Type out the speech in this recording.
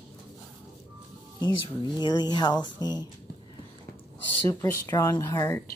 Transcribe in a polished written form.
He's really healthy. Super strong heart.